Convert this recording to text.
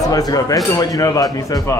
Supposed to go based on what you know about me so far.